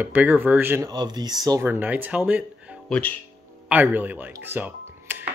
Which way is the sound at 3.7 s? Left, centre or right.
Right.